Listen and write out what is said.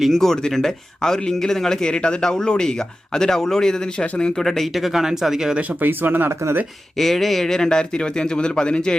Link കൊടുത്തിട്ടുണ്ട്. ആ ഒരു ലിങ്കിൽ നിങ്ങൾ കയറിയിട്ട് അത് ഡൗൺലോഡ് ചെയ്യുക. അത് ഡൗൺലോഡ് ചെയ്തതിന് ശേഷം നിങ്ങൾക്ക് ഇവിടെ ഡേറ്റ് ഒക്കെ കാണാൻ സാധിക്കും. ഏകദേശം ഫേസ് 1 നടക്കുന്നത് 7/7/2025 മുതൽ 15.